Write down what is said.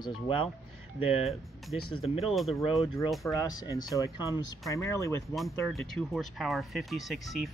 As well. This is the middle of the road drill for us, and so it comes primarily with 1/3 to 2 horsepower 56C.